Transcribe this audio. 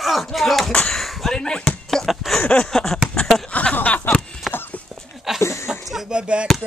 I didn't mean. Dude, my back.